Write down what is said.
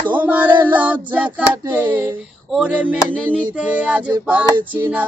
তোমার লজ্জা খাটে, ওরে মেনে নিতে আজ পারছি না।